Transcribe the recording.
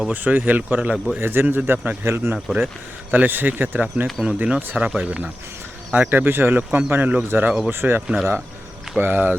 অবশ্যই হেল্প করা লাগবে। এজেন্ট যদি আপনাকে হেল্প না করে, তাহলে সেই ক্ষেত্রে আপনি কোনোদিনও ছাড়া পাইবেন না। আরেকটা বিষয় হলো, কোম্পানির লোক যারা, অবশ্যই আপনারা